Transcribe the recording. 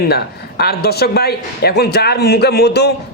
না। আর দর্শক ভাই, এখন যার মুখে মধু।